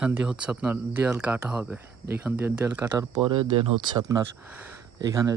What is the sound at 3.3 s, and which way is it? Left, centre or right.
Speech, right.